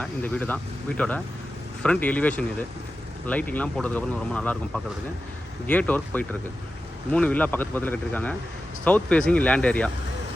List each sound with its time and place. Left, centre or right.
0.0 s speech: centre